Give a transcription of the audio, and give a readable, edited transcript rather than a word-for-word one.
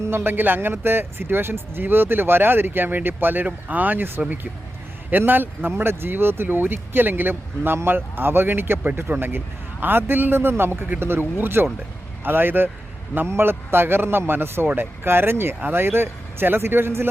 എന്നുണ്ടെങ്കിൽ അങ്ങനത്തെ സിറ്റുവേഷൻസ് ജീവിതത്തിൽ വരാതിരിക്കാൻ വേണ്ടി പലരും ആഞ്ഞ് ശ്രമിക്കും. എന്നാൽ നമ്മുടെ ജീവിതത്തിൽ ഒരിക്കലെങ്കിലും നമ്മൾ അവഗണിക്കപ്പെട്ടിട്ടുണ്ടെങ്കിൽ അതിൽ നിന്ന് നമുക്ക് കിട്ടുന്നൊരു ഊർജ്ജമുണ്ട്. അതായത് നമ്മൾ തകർന്ന മനസ്സോടെ കരഞ്ഞ്, അതായത് ചില സിറ്റുവേഷൻസിൽ.